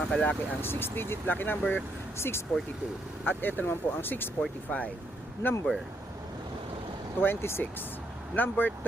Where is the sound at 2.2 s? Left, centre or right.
Left.